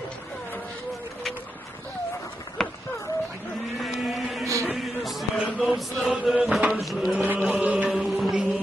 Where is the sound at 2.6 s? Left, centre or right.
Centre.